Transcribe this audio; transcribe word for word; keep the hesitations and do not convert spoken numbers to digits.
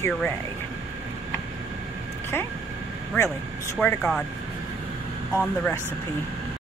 Puree. Okay? Really, swear to God, on the recipe.